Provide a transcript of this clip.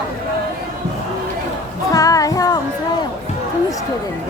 사형, 사형. 통일시켜야 되는데.